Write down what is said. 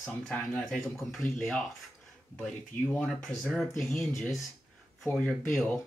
Sometimes I take them completely off. But if you want to preserve the hinges for your build,